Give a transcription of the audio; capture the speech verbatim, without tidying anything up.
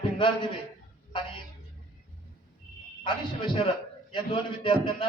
भिंगार दिवे आणि आणि शिवशरण या दोन विद्यार्थ्यांना.